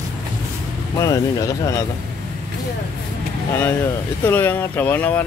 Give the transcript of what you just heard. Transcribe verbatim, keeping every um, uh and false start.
Mana ini nggak ke sana toh? Sana ya. Itu loh yang ada warna-warna.